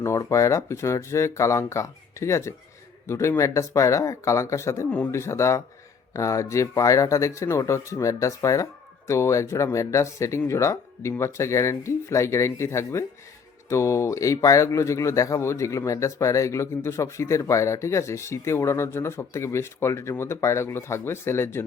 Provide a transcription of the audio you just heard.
নর পায়রা, পিছনে হচ্ছে কালাঙ্কা, ঠিক আছে। দুটোই ম্যাড্রাস পায়রা, কালাঙ্কার সাথে মুন্ডি সাদা। যে পায়রাটা দেখছেন ওটা হচ্ছে ম্যাড্রাস পায়রা। তো একজোড়া ম্যাড্রাস সেটিং জোড়া, ডিম বাচ্চা guarantee, fly guarantee থাকবে। তো এই পায়রাগুলো যেগুলো দেখাবো, যেগুলো ম্যাড্রাস পায়রা, এগুলো কিন্তু সব শীতের পায়রা, ঠিক আছে। শীতে ওড়ানোর জন্য সবথেকে বেস্ট কোয়ালিটির মধ্যে পায়রাগুলো থাকবে সেলের জন্য।